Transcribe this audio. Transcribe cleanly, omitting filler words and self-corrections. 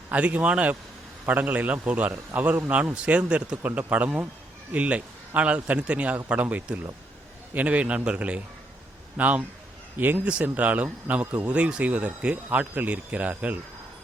அதிகமான படங்களை எல்லாம் போடுவார்கள். அவரும் நானும் சேர்ந்து எடுத்துக்கொண்ட படமும் இல்லை, ஆனால் தனித்தனியாக படம் வைத்துள்ளோம். எனவே நண்பர்களே, நாம் எங்கு சென்றாலும் நமக்கு உதவி செய்வதற்கு ஆட்கள் இருக்கிறார்கள்.